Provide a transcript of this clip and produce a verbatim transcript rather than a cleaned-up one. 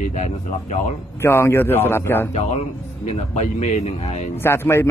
ដែលនឹងស្លាប់ចោល ចងយកទៅស្លាប់ចោល ចោលមានតែបីមេនឹងឯង សាថ្មី។